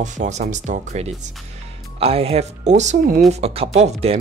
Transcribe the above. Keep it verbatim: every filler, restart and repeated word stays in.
For some store credits. I have also moved a couple of them.